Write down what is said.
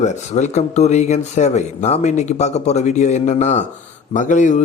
Welcome to Reegan சேவை. நாம் இன்னைக்கு பார்க்க போகிற வீடியோ என்னன்னா, மகளிர்.